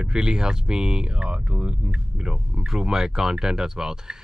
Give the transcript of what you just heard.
It really helps me to improve my content as well.